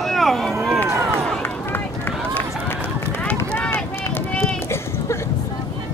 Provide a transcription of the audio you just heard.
Nice try, Paige.